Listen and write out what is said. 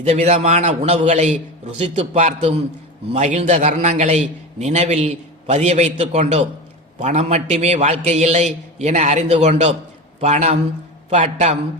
விதவிதமான உணவுகளை ருசித்து பார்த்தும் மகிழ்ந்த தருணங்களை நினைவில் பதிய வைத்து கொண்டோம். பணம் மட்டுமே வாழ்க்கை இல்லை என அறிந்து கொண்டோம். பணம், பட்டம்,